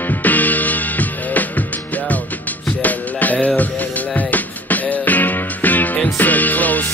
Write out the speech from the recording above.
Yo, L, L, insert close.